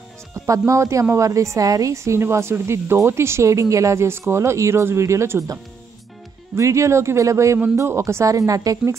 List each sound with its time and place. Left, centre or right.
0.3 s speech: right